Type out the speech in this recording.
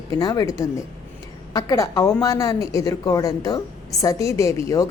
చెప్పినా వెడుతుంది. అక్కడ అవమానాన్ని ఎదుర్కోవడంతో సతీదేవి యోగ